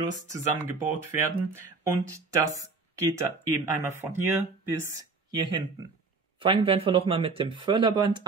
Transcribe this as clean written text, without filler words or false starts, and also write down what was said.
Zusammengebaut werden und das geht dann eben einmal von hier bis hier hinten. Fangen wir einfach nochmal mit dem Förderband